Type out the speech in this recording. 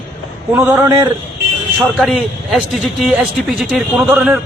কোনো ধরনের সরকারি এসটিজিটি, এসটিপিজিটির কোনো ধরনের।